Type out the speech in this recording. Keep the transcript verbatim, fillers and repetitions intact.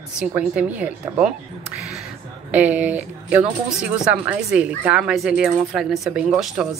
cinquenta mililitros, tá bom? É, eu não consigo usar mais ele, tá? Mas ele é uma fragrância bem gostosa.